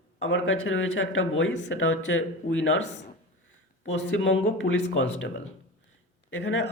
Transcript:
আমার কাছে রয়েছে একটা বই, সেটা হচ্ছে winners Paschimbanga police constable. এখানে।